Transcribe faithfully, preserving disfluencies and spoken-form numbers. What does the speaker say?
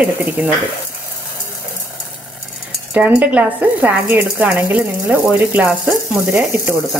എടുത്തിരിക്കുന്നത്. രണ്ട് ഗ്ലാസ് റാഗി എടുക്കുകയാണെങ്കിൽ നിങ്ങൾ ഒരു ഗ്ലാസ് മുതിര ഇട്ട് കൊടുക്കണം.